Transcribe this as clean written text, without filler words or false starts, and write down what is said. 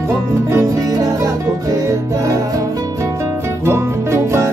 Con tu mirada coqueta, con tu